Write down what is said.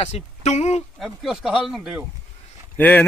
Assim, tum! É porque os cavalos não deu. É, né?